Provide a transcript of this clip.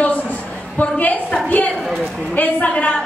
Porque esta tierra es sagrada.